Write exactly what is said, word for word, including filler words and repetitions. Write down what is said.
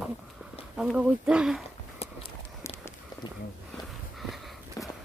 안 가고 있다.